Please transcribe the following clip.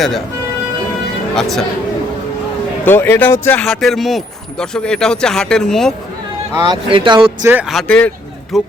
হাজার। আচ্ছা, তো এটা হচ্ছে হাটের মুখ দর্শক, এটা হচ্ছে হাটের মুখ, আর এটা হচ্ছে হাটে ঢুক।